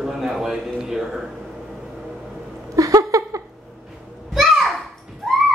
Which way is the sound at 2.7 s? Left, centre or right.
Right.